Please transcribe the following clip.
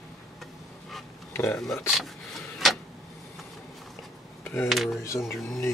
Yeah, nuts. Batteries underneath.